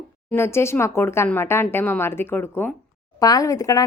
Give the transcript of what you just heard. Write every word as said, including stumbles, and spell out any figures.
నేను వచ్చేసి మా కొడుకు అనమాట, అంటే మా మరిది కొడుకు. పాలు వెతకడానికి.